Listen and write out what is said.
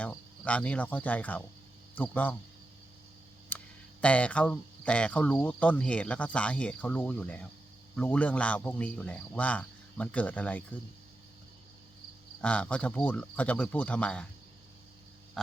ตอนนี้เราเข้าใจเขาถูกต้อง แต่เขารู้ต้นเหตุแล้วก็สาเหตุเขารู้อยู่แล้ว รู้เรื่องราวพวกนี้อยู่แล้วว่ามันเกิดอะไรขึ้น เขาจะไปพูดทำไม